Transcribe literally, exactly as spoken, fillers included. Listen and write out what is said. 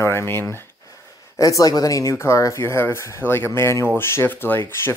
Know what I mean? It's like with any new car, if you have like a manual shift, like shift.